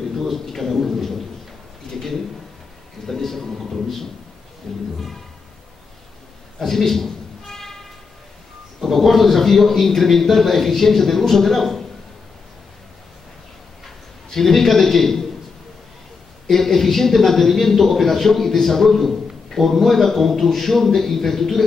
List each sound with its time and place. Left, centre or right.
0.1 s a sound: centre
0.5 s a man's voice: centre
1.8 s a sound: centre
3.1 s a man's voice: centre
4.7 s a man's voice: centre
6.6 s a sound: centre
8.8 s a man's voice: centre
13.8 s a man's voice: centre
16.4 s a man's voice: centre